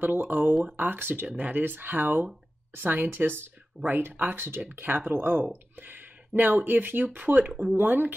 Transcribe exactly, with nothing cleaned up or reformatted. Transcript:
O oxygen. That is how scientists write oxygen, capital O. Now, if you put one